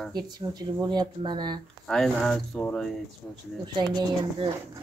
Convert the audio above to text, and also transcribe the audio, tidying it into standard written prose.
Yetishmovchilik bo'lyapti mana. Ayni, ha, to'g'ri, yetishmovchilik. O'shanga endi.